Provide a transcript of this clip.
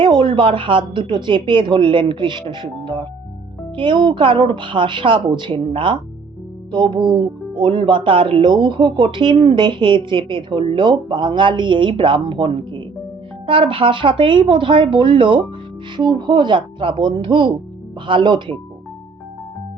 ওলবার হাত দুটো চেপে ধরলেন কৃষ্ণসুন্দর। কেউ কারোর ভাষা বোঝেন না, তবু ওলবা তার লৌহ কঠিন দেহে চেপে ধরল বাঙালি এই ব্রাহ্মণকে। তার ভাষাতেই বোধহয় বলল, শুভ যাত্রা বন্ধু, ভালো থেকো।